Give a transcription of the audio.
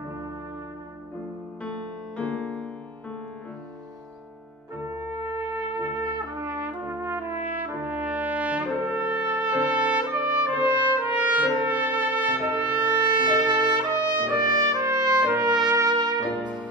(no speech)